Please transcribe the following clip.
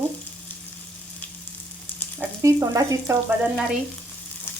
अगदी तोंडाची चव बदलणारी.